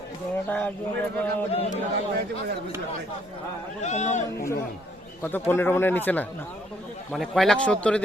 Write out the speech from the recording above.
জোড়াটা আসবে বাবা। কত, 15 মনের নিচে না? মানে কয় লাখ 70?